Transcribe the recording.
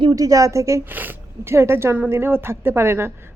Duty যাওয়া থেকে ছেলেটার জন্মদিনে ও থাকতে পারে না।